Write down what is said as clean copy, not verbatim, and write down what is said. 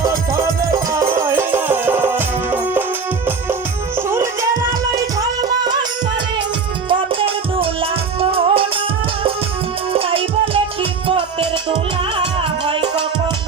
সবে পাই না। সূর্যের আলোয় ঝলমল করে পথের ধুলা কোনা, তাই বলে কি পথের ধুলা হয় কখনো?